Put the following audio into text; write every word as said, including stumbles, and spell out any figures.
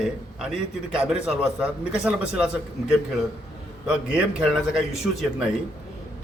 आणि तिथे कॅमेरे चालू असतात. मी कशाला बसेल असं गेम खेळत? तेव्हा गेम खेळण्याचा काही इश्यूच येत नाही.